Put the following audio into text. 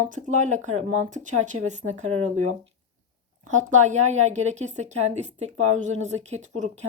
Mantık çerçevesinde karar alıyor. Hatta yer yer gerekirse kendi istek ve arzularınıza ket vurup.